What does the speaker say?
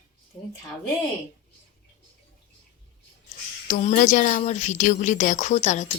তুমি খাবে? তোমরা যারা আমার ভিডিওগুলি দেখো তারা তো।